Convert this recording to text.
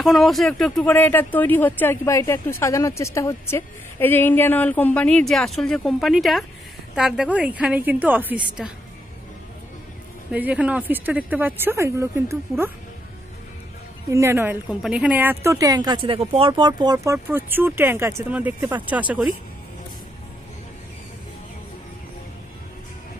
এখন অবশ্যই একটু একটু করে এটা তৈরি হচ্ছে আর কি, বা এটা একটু সাজানোর চেষ্টা হচ্ছে। এই যে ইন্ডিয়ান অয়েল কোম্পানির যে আসল যে কোম্পানিটা, তার দেখো এইখানেই কিন্তু অফিসটা, এই যে এখানে অফিসটা দেখতে পাচ্ছ, এগুলো কিন্তু পুরো Indian oil company. এখানে এত ট্যাঙ্ক আছে দেখো, পর পর পর পর প্রচুর ট্যাঙ্ক আছে, তোমরা দেখতে পাচ্ছ আশা করি।